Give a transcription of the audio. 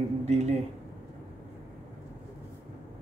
Delay.